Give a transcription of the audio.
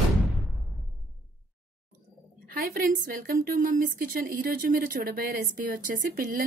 Hi friends, welcome to Mummy's Kitchen. ఈ రోజు మీరు చూడబోయే రెసిపీ వచ్చేసి పిల్లలు